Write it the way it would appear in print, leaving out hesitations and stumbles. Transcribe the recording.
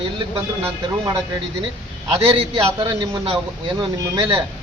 ಎಲ್ಲಿಗೆ ಬಂದರೂ ನಾನು ತೆರವು ಮಾಡೋಕೆ ರೆಡಿ ಇದ್ದೀನಿ. ಅದೇ ರೀತಿ ಆ ಥರ ನಿಮ್ಮನ್ನು ಏನೋ ನಿಮ್ಮ ಮೇಲೆ.